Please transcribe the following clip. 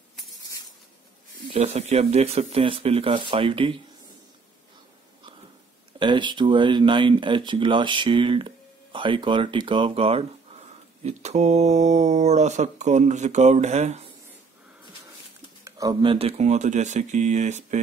जैसा कि आप देख सकते हैं इस पे लिखा है 5D H2H 9H glass shield high quality curve guard. ये थोड़ा सा कॉर्नर से कर्व्ड है। अब मैं देखूंगा तो जैसे कि ये इस पे।